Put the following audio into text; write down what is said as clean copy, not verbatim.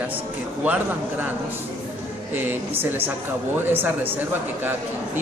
Que guardan granos y se les acabó esa reserva que cada quien.